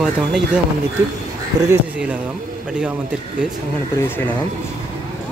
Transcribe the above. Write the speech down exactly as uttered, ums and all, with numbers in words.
பார்த்தோம்னா இதுதான் வந்துட்டு பிரதேச செயலகம், வலிகாமம் தெற்கு சங்கன பிரதேச செயலகம்.